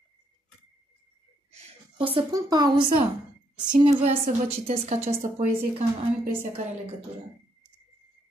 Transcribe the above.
O să pun pauză. Simt nevoia să vă citesc această poezie, că am impresia că are legătură.